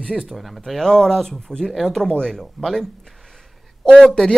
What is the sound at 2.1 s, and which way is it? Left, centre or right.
Speech, centre.